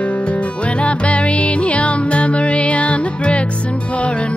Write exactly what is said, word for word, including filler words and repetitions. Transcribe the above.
When I buried your memory under bricks and pouring.